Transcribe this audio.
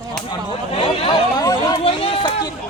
อ่อนนุชเข้าไปลูกนี้สกิด